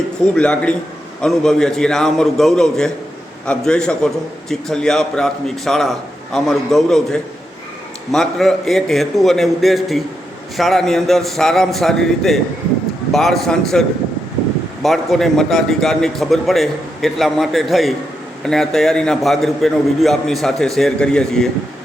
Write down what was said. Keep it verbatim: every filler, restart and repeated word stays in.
ખૂબ લાગણી અનુભવીએ છીએ અને આ અમારું ગૌરવ છે. આપ જોઈ શકો છો, ચીખલિયા પ્રાથમિક શાળા, આ અમારું ગૌરવ છે. માત્ર એક હેતુ અને ઉદ્દેશથી શાળાની અંદર સારામાં સારી રીતે બાળ સાંસદ બાળકોને મતાધિકારની ખબર પડે એટલા માટે થઈ અને આ તૈયારીના ભાગરૂપેનો વિડીયો આપની સાથે શેર કરીએ છીએ.